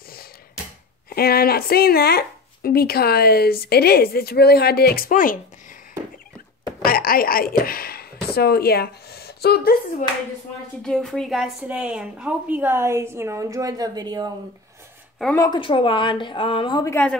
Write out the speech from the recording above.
And I'm not saying that because it is. It's really hard to explain. So yeah. So this is what I just wanted to do for you guys today, and hope you guys, you know, enjoyed the video and remote control wand. I hope you guys have